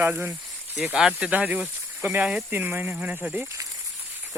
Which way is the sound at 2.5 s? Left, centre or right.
Right.